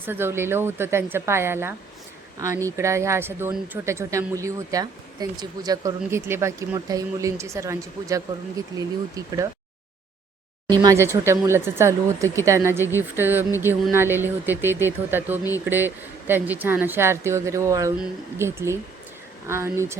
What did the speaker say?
सजवलेलं होतं त्यांच्या पायाला. आणि इकडं ह्या अशा दोन छोट्या छोट्या मुली होत्या, त्यांची पूजा करून घेतली. बाकी मोठ्याही मुलींची सर्वांची पूजा करून घेतलेली होती इकडं. आणि माझ्या छोट्या मुलाचं चालू होतं की त्यांना जे गिफ्ट मी घेऊन आलेले होते ते देत होता तो. मी इकडे त्यांची छान अशी आरती वगैरे ओवाळून घेतली आणि.